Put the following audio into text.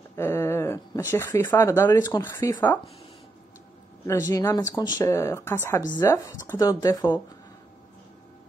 ماشي خفيفة، ضروري تكون خفيفة العجينة، ما تكونش قاصحة بزاف. تقدروا تضيفوا.